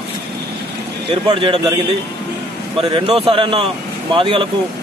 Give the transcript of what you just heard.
ఏర్పాటు చేయడం జరిగింది. మరి రెండోసారైనా మాదిగలకు.